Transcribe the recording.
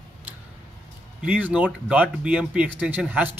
Please note, .bmp extension has